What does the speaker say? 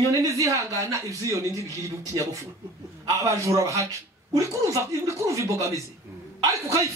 Inyoni ntizihangana, ivyiyoni ntibigira ikinyabupfura, abajura bahaca. Uri kurumva imbogamizi, ariko.